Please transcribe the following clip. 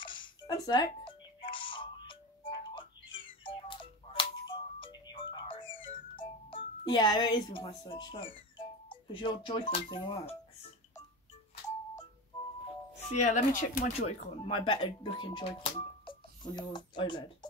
One sec. Yeah, it is with my Switch, look. Because your Joy-Con thing works. So yeah, let me check my Joy-Con, my better looking Joy-Con on your OLED.